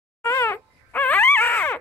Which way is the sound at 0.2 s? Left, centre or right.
Left.